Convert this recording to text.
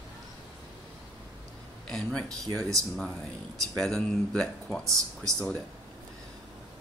And right here is my Tibetan black quartz crystal that